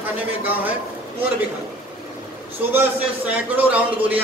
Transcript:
थाने में गांव है कुंवर बिघा, सुबह से सैकड़ों राउंड गोलियां।